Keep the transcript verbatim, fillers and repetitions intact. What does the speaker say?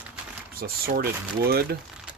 There's assorted wood.